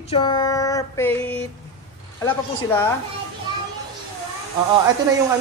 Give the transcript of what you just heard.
Teacher, Pate. Ala pa po sila? Oo, ito na yung ano.